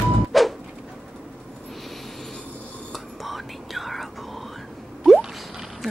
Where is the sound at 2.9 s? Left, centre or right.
Centre.